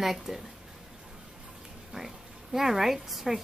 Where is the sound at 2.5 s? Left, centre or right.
Centre.